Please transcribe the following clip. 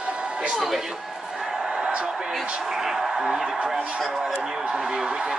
Gets the wicket. Top edge. You hear the crowd straight away. They knew it was going to be a wicket.